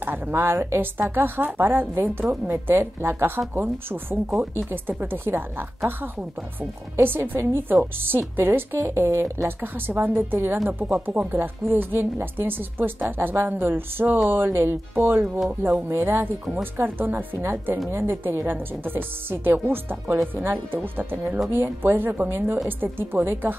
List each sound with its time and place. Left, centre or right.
0.0 s a woman's voice: right
7.0 s a woman's voice: right
8.7 s speech: right
9.6 s a woman's voice: right
15.2 s speech: centre
15.9 s a woman's voice: right